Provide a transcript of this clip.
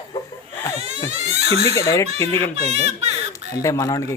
కిందికి డైరెక్ట్ కిందికి వెళ్ళిపోయిండు. అంటే మనోనికి.